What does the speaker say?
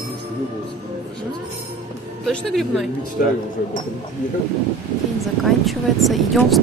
Точно грибной? Я мечтаю уже об этом дне. День заканчивается. Идем в